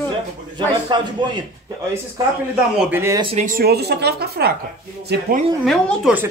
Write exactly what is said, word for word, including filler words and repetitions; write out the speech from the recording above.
Já, já vai ficar de boinha. Esse escape ele da Mobi, ele é silencioso, só que ela fica fraca. Você põe o mesmo motor, você